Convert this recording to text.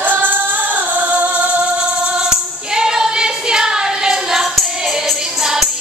Quiero desearles la feliz Navidad.